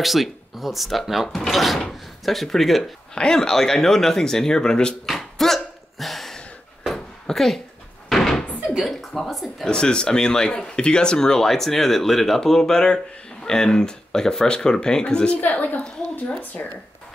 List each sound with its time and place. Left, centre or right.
0.0 s speech: centre
5.0 s hiccup: centre
6.9 s a sound: centre
8.1 s door: centre
8.8 s speech: centre
9.7 s speech: centre
15.4 s a woman's voice: left